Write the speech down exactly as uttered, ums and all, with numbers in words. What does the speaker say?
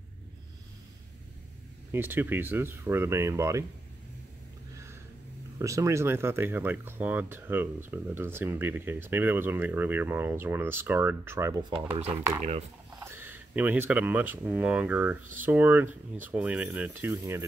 He's two pieces for the main body. For some reason I thought they had like clawed toes, but that doesn't seem to be the case. Maybe that was one of the earlier models or one of the scarred tribal fathers I'm thinking of. Anyway, he's got a much longer sword. He's holding it in a two-handed